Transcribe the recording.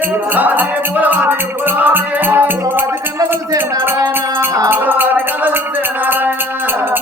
పూలవాది పూలవాది. పూలవాది కళ్ళ చూసే నారాయణ. పూలవాది కళ్ళ చూసే నారాయణ.